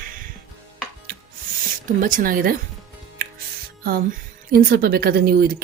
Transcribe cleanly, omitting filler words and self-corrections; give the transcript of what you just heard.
ತುಂಬ ಚೆನ್ನಾಗಿದೆ. ಇನ್ನು ಸ್ವಲ್ಪ ಬೇಕಾದರೆ ನೀವು ಇದಕ್ಕೆ.